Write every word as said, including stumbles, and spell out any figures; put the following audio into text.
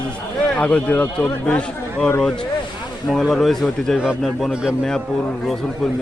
August দু হাজার চব্বিশ ও রোজ মঙ্গলবার রয়েছে ঐতিহ্যবাহী আপনার বনগ্রাম মেয়াপুর রসুলপুর।